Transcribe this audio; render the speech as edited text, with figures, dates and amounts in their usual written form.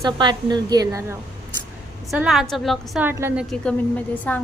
Partner गेला राव. चला, आजचा ब्लॉग कसा वाटला नक्की कमेंटमध्ये सांगा.